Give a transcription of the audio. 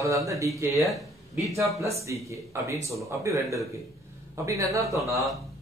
அந்த டிகேய beta plus decay அப்படின்னு சொல்லுவோம். அப்படி ரெண்டு இருக்கு. அப்படின்னு என்ன அர்த்தம்னா,